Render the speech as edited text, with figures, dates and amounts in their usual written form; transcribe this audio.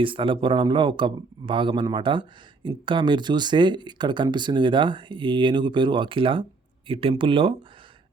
ఈ స్థల పురాణంలో ఒక భాగం అన్నమాట. ఇంకా మీరు చూస్తే ఇక్కడ కనిపిస్తుంది కదా, ఈ ఏనుగు పేరు అఖిల. ఈ టెంపుల్లో.